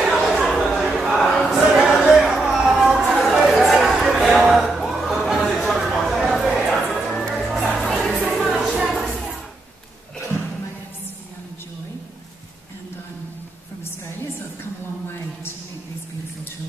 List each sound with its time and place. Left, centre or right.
0.1 s chatter: centre
0.7 s a sound: centre
2.0 s chatter: centre
6.9 s music: centre
8.7 s music: centre